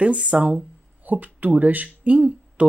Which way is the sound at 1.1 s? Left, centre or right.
Right.